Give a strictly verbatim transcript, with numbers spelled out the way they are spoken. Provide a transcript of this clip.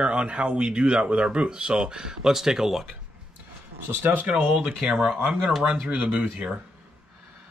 On how we do that with our booth. So let's take a look. So Steph's gonna hold the camera. I'm gonna run through the booth here.